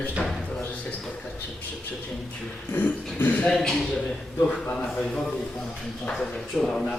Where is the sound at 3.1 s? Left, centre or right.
Left.